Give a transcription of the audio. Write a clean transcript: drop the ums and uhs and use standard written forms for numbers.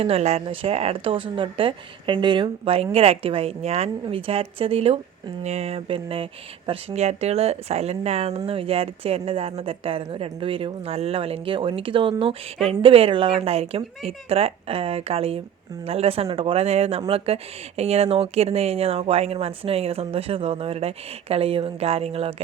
ഒന്നുമല്ലായിരുന്നു. പക്ഷേ അടുത്ത ദിവസം തൊട്ട് രണ്ടുപേരും ഭയങ്കര ആക്റ്റീവായി. ഞാൻ വിചാരിച്ചതിലും പിന്നെ പെർഷ്യൻ ക്യാറ്റുകൾ സൈലന്റ് ആണെന്ന് വിചാരിച്ച് എന്റെ ധാരണ തെറ്റായിരുന്നു. രണ്ടുപേരും നല്ല പോലെ എനിക്ക് തോന്നുന്നു രണ്ടുപേരുള്ളതുകൊണ്ടായിരിക്കും ഇത്ര കളിയും. നല്ല രസമാണ് കേട്ടോ. കുറേ നേരം നമ്മളൊക്കെ ഇങ്ങനെ നോക്കിയിരുന്ന് കഴിഞ്ഞാൽ നമുക്ക് ഭയങ്കര മനസ്സിന് ഭയങ്കര സന്തോഷം തോന്നും അവരുടെ കളിയും കാര്യങ്ങളൊക്കെ.